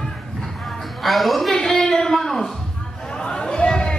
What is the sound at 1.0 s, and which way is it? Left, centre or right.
Speech, centre.